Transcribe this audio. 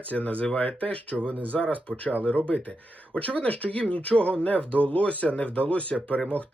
Називає те, що вони зараз почали робити. Очевидно, що їм нічого не вдалося перемогти.